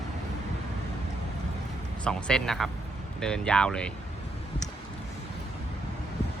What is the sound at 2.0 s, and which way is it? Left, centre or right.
Speech, centre.